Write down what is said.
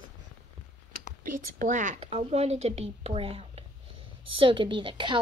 It's black. I wanted to be brown. So it could be the color.